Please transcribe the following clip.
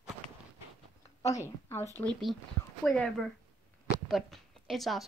Okay, I was sleepy. Whatever. But it's awesome.